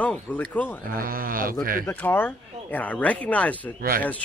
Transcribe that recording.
Oh, really cool. And I looked at the car and I recognized it as